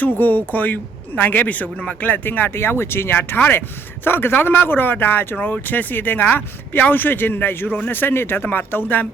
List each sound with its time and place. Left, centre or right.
0.0 s speech: left